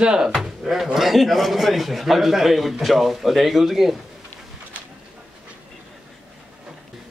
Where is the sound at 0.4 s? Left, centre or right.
Centre.